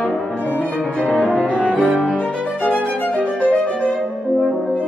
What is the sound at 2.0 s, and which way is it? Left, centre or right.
Violin, left.